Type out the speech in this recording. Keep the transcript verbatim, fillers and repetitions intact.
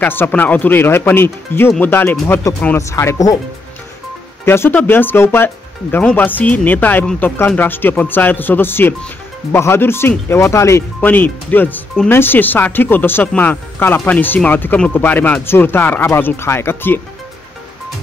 सपना अधुरै रहे पनि यो मुद्दाले महत्त्व पाउन छाडेको हो। त्यसो त ब्यास गाउँपा गाउँवासी नेता एवं तत्कालीन राष्ट्रिय पञ्चायत सदस्य बहादुर सिंह एवताले पनि उन्नाइस सय साठीको दशकमा कालापानी सीमा अतिक्रमणको बारेमा जोरदार आवाज उठाएका थिए।